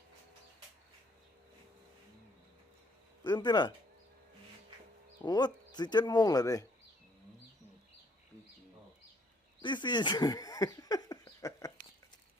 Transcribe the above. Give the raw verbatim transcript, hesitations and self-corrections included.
ตื่นติล่ะ โอ้สิเจ็ดโมงแล้วเด้ ตีสี่.